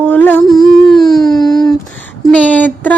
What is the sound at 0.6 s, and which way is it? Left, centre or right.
Speech, centre.